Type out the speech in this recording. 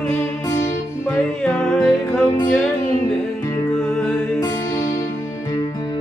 Mấy ai không nhoẻn miệng cười.